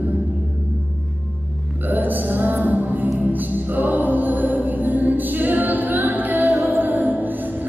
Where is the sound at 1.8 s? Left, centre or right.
Right.